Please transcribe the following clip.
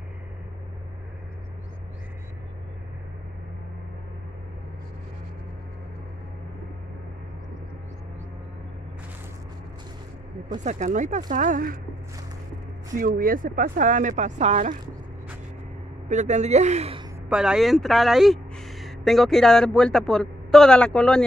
Y pues acá no hay pasada. Si hubiese pasada, me pasara. Pero tendría, para entrar ahí, tengo que ir a dar vuelta por toda la colonia.